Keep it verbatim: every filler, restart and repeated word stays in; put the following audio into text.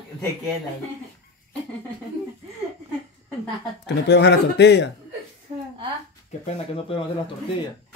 ¿De qué? La... Que no pudieron hacer las tortillas. ¿Ah? Qué pena que no pudieron hacer las tortillas.